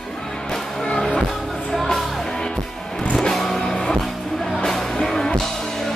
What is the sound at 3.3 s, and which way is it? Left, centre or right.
Music, centre.